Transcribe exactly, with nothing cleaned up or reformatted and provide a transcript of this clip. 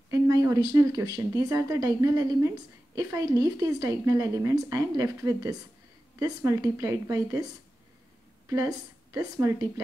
In my original question, these are the diagonal elements. If I leave these diagonal elements, I am left with this. This multiplied by this plus this multiplied.